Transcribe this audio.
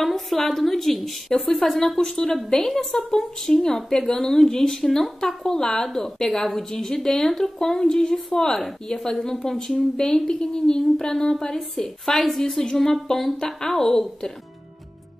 Camuflado no jeans. Eu fui fazendo a costura bem nessa pontinha, ó, pegando no jeans que não tá colado, ó. Pegava o jeans de dentro com o jeans de fora. Ia fazendo um pontinho bem pequenininho pra não aparecer. Faz isso de uma ponta a outra.